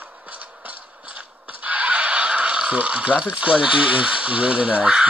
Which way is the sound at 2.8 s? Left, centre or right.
Right.